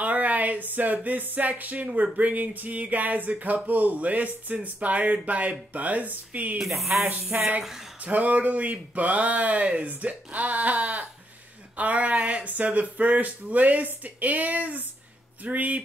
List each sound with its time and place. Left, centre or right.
0.0 s a sound: right
0.9 s speech: right
6.6 s speech: centre
7.3 s speech: right